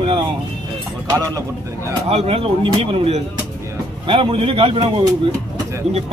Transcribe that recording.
நேரம் ஆகும். ஒரு கால் ஹவரில் போட்டு தரீங்களா? 4 மணி நேரத்தில் ஒன்றுமே பண்ண முடியாது. மேலே முடிஞ்சோடனே கால் பண்ணால் உங்களுக்கு இங்கே.